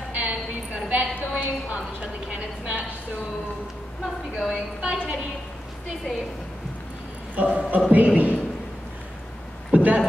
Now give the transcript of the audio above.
And we've got a bet going on the Chudley Cannons match, so must be going. Bye, Teddy. Stay safe. A baby? But that